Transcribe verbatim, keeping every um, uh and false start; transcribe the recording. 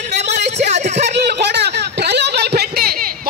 మెమోలు ఇచ్చే అధికారులు కూడా ప్రలోభాలు పెట్టి.